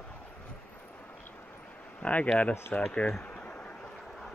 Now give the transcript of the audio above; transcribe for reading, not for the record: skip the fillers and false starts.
I got a sucker.